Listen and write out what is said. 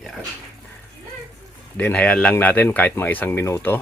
Yan. Then hayaan lang natin kahit mga isang minuto.